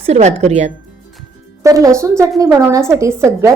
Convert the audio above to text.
सुरुवात करूयात. तर लसूण चटणी बनवण्यासाठी सगळ्यात